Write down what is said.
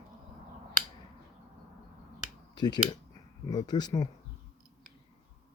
Тільки натиснув.